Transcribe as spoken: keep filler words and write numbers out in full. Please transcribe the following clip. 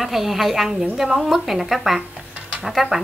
Hay hay ăn những cái món mứt này nè các bạn. Đó, các bạn.